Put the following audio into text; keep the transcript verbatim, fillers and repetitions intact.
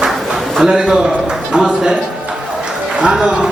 ಎಲ್ಲರಿಗೂ ನಮಸ್ತೆ. ನಾನು.